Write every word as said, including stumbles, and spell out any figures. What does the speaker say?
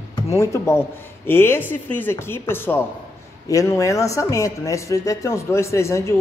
Muito bom. Esse freezer aqui, pessoal, ele não é lançamento, né? Esse freezer deve ter uns dois, três anos de